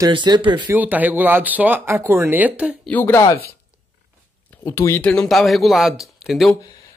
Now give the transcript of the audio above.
Terceiro perfil tá regulado só a corneta e o grave. O tweeter não tava regulado, entendeu?